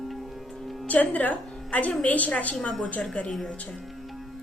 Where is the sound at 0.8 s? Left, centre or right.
Left.